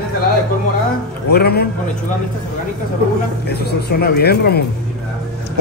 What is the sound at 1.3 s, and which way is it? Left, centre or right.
Speech, left.